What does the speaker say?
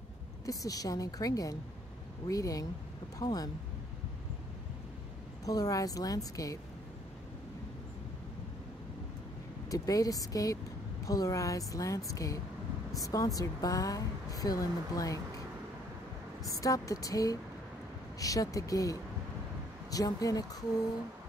This is Shannon Kringen reading her poem, Polarized Landscape. Debate Escape, Polarized Landscape, sponsored by fill in the blank. Stop the tape, shut the gate, jump in a cool,